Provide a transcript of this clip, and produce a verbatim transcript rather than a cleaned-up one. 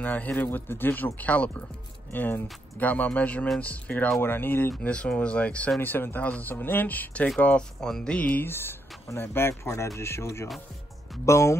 And I hit it with the digital caliper and got my measurements, figured out what I needed. And this one was like seventy-seven thousandths of an inch. Take off on these, on that back part I just showed y'all. Boom.